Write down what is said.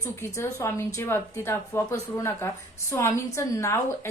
चुकीचं स्वामींच्या बाबतीत अफवा पसरू नका. स्वामींचं नाव.